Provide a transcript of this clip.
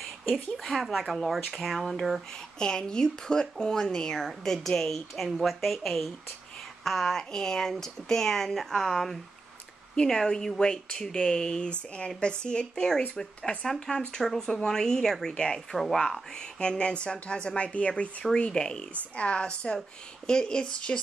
If you have like a large calendar and you put on there the date and what they ate, and then you know, you wait 2 days, but see, it varies with, sometimes turtles will want to eat every day for a while, and then sometimes it might be every 3 days. So it's just